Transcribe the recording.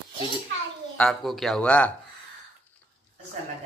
आपको क्या हुआ? ऐसा लगा।